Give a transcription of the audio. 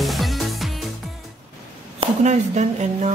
Sukna is done and now